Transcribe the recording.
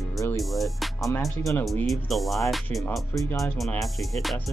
Really lit. I'm actually gonna leave the live stream up for you guys when I actually hit that.